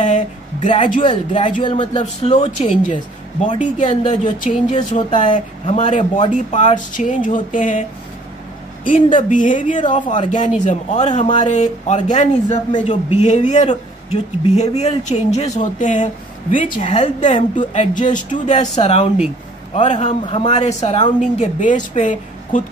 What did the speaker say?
है। Gradual, gradual मतलब slow changes, body के अंदर जो चेंजेस होता है, हमारे body parts change होते हैं। In the behaviour of organism, और हमारे ऑर्गेनिज्म में जो बिहेवियर चेंजेस होते हैं, which help them to adjust to their surrounding, और हम हमारे सराउंडिंग के बेस पे खुद।